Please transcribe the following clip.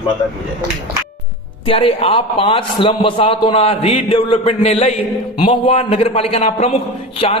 માતા કી જય. ત્યારે આ પાંચ સ્લમ વસાહતોના રીડેવલપમેન્ટને લઈ મહુવા નગરપાલિકાના પ્રમુખ ચાંદ.